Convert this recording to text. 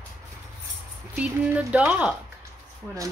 Feeding the dog. What I'm